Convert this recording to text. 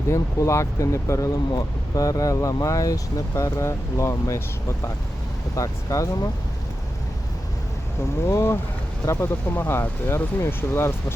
Один кулак ти не переламаєш, не переломиш. Отак. Отак скажемо. Тому треба допомагати. Я розумію, що зараз.